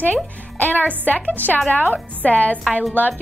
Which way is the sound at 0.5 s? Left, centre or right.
Left.